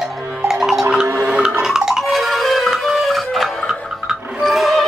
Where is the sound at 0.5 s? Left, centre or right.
Centre.